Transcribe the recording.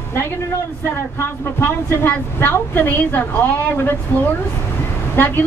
Now you're going to notice that our Cosmopolitan has balconies on all of its floors. Now if you